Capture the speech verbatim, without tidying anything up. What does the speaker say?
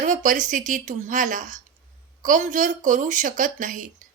सर्व परिस्थिती तुम्हाला कमजोर करू शकत नाहीत.